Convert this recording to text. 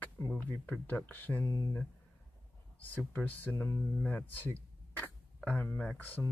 Movie Production, Super Cinematic IMAX.